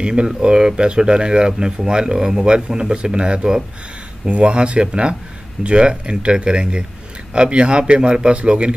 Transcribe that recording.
Email और password डालेंगे। अगर आपने mobile phone number से बनाया तो आप वहाँ से अपना जो है इंटर करेंगे। अब यहाँ पे हमारे पास लॉगिन।